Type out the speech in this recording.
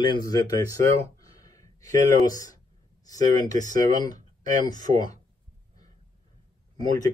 Lens that I sell, Helios 77 M4 multi.